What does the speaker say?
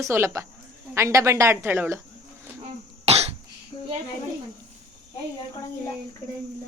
ಸೋಲಪ್ಪ ಅಂಡ ಬಂಡ ಆಡ್ತಾಳೆ ಅವಳು. ಹೇಳ್ಕೊಡಂಗಿಲ್ಲ.